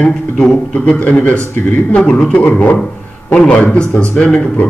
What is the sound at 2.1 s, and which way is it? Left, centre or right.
Speech, centre.